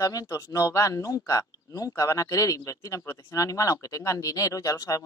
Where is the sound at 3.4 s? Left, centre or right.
Left.